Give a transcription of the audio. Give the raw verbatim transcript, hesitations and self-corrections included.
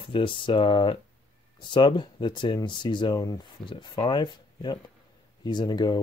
This uh, sub that's in C zone, is it five? Yep. He's going to go.